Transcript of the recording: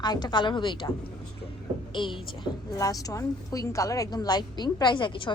আরেকটা কালার হবে এটা, এই যে last one, pink colour, একদম light pink, price একই।